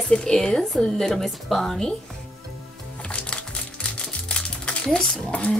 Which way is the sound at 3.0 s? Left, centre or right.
Left.